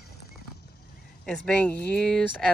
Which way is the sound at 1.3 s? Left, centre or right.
Centre.